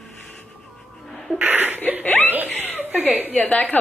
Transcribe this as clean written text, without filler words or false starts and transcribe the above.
Okay, yeah, that